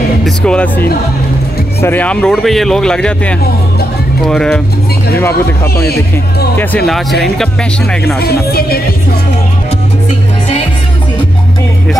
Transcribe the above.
Disco वाला scene, सरेआम road पे ये लोग लग जाते हैं। और अभी मैं आपको दिखाता हूँ, ये देखें कैसे नाच रहे हैं, इनका पैशन है एक नाचना। ये।